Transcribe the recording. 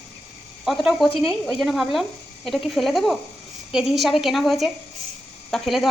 অতটাও কচি নেই, ওই জন্য ভাবলাম এটা কি ফেলে দেবো, কেজি হিসাবে কেনা হয়েছে, তা ফেলে দেওয়া।